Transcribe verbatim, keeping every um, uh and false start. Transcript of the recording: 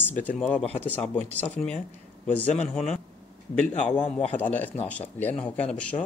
نسبة المرابحة تسعة point تسعة في المئة، والزمن هنا بالأعوام واحد على اثنى عشر لأنه كان بالشهر.